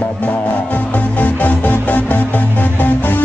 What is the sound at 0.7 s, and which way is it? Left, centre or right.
Music, left.